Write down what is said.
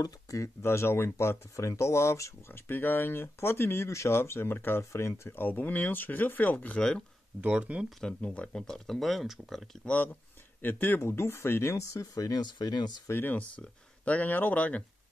Porto, que dá já o empate frente ao Aves, o Raspi ganha. Platini do Chaves a marcar frente ao Belenenses. Rafael Guerreiro, Dortmund, portanto não vai contar também, vamos colocar aqui de lado. Etebo do Feirense, Feirense, Feirense, Feirense, está a ganhar ao Braga.